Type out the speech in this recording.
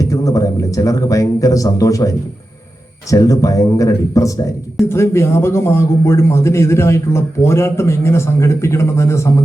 എന്ന് പറയാൻ പറ്റില്ല. ചിലർക്ക് ഭയങ്കര സന്തോഷമായിരിക്കും, ചിലർ ഭയങ്കര ഡിപ്രസ്ഡ് ആയിരിക്കും. ഇത്രയും വ്യാപകമാകുമ്പോഴും അതിനെതിരായിട്ടുള്ള പോരാട്ടം എങ്ങനെ സംഘടിപ്പിക്കണമെന്നതിനെ സംബന്ധിച്ച്.